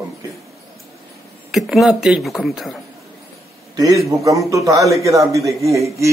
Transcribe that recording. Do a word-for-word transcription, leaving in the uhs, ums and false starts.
के। कितना तेज भूकंप था? तेज भूकंप तो था, लेकिन आप भी देखिए कि।